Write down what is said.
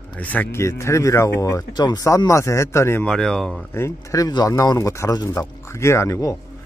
이 새끼 테레비라고 좀 싼 맛에 했더니 말이야, 잉? 테레비도 안 나오는 거 다뤄준다고. 그게 아니고.